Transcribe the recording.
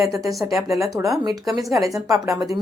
तर त्यासाठी आपल्याला थोडं मीठ कमीच घालायचं आणि पापडामध्ये.